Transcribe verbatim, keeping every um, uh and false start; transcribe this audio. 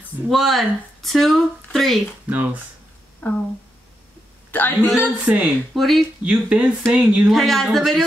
One, two, three. Nose. Oh. I think You've been that's saying. What do you? You've been saying you want Hey guys, the video.